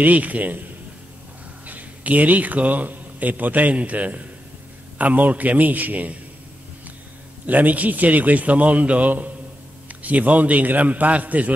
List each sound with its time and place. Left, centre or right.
0.0 s a man's voice: right
1.7 s a man's voice: right
7.4 s a man's voice: right